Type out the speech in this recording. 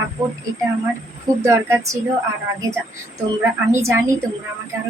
Support এটা আমার খুব দরকার ছিল। আর আগে তোমরা, আমি জানি তোমরা আমাকে আরও।